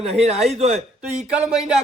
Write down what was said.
નહીં આવી જોય તો ઈકણ મહિના.